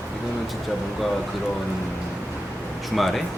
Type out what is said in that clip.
이거는 진짜 뭔가 그런 주말에.